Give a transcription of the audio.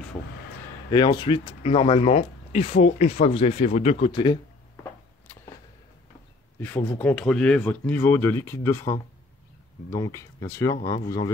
Il faut. Et ensuite, normalement, il faut, une fois que vous avez fait vos deux côtés, il faut que vous contrôliez votre niveau de liquide de frein. Donc, bien sûr, hein, vous enlevez